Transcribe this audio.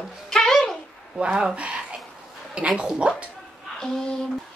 כאלה. וואו. עיניים חומות?